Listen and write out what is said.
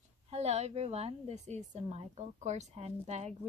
Hello everyone, this is a Michael Kors handbag.